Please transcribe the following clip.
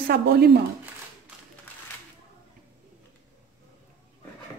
Sabor limão.